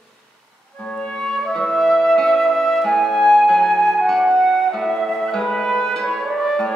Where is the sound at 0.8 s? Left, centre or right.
Centre.